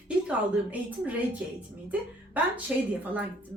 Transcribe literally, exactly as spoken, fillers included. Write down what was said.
İlk aldığım eğitim Reiki eğitimiydi. Ben şey diye falan gittim.